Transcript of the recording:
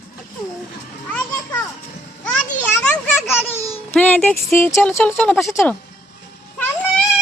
হ্যাঁ দেখছি, চলো চলো চলো, বাসা চলো।